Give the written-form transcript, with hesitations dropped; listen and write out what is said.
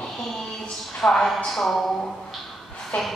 He's trying to fix.